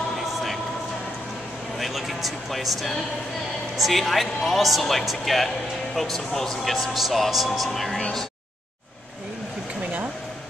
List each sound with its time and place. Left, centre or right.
1.8 s speech: centre